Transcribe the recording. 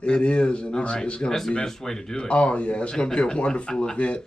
It is, and it's going to be the best way to do it. Oh yeah, it's going to be a wonderful event.